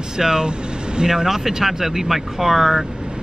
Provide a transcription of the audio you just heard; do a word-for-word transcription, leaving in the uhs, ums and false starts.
So, you know, and oftentimes I leave my car.